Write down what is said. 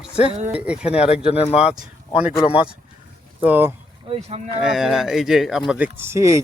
এখানে আরেকজনের মাছ, অনেকগুলো মাছ। তো এই যে আমরা দেখছি।